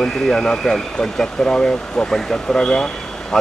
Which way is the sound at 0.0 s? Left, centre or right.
Centre.